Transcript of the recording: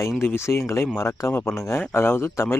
5 விஷயங்களை மறக்காம பண்ணுங்க. அதாவது தமிழ்.